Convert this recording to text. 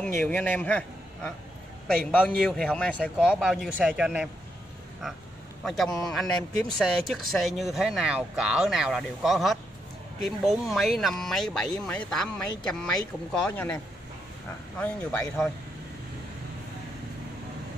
Nhiều nha anh em ha. Đó. Tiền bao nhiêu thì Hồng An sẽ có bao nhiêu xe cho anh em. Đó. Trong anh em kiếm xe, chiếc xe như thế nào, cỡ nào là đều có hết. Kiếm bốn mấy, năm mấy, bảy mấy, tám mấy, trăm mấy cũng có nha anh em. Đó, nói như vậy thôi.